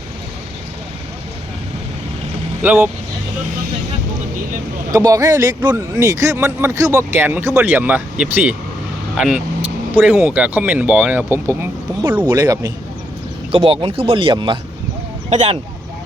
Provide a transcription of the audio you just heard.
ระบบ กระบอกไฮดรอลิกรุ่นนี่คือมันคือบ่แกนมันคือบ่เหลี่ยมวะ FC อันผู้ใดฮู้ก็คอมเมนต์บอกนะครับผมบ่รู้เลยครับนี่ กระบอกมันคือบ่เหลี่ยมวะ อาจารย์